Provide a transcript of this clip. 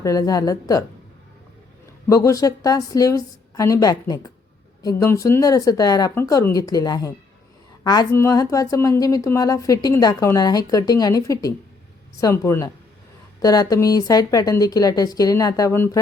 आपल्याला झालं तर बघू शकता, स्लीव्ज आणि बॅकनेक एकदम सुंदर असं तयार आपण करून घेतलेलं आहे. आज महत्त्वाचं म्हणजे मी तुम्हाला फिटिंग दाखवणार आहे, कटिंग आणि फिटिंग संपूर्ण. तर आता मी साईड पॅटर्न देखील अटॅच केले ना. आता आपण.